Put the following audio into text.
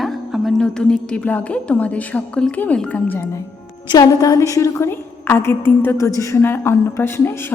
আমার নতুন একটি ব্লগে তোমাদের সকলকে welcome জানাই। চলো তাহলে শুরু করি। আগের দিন তো তোজোসোনার অন্নপ্রাশনে।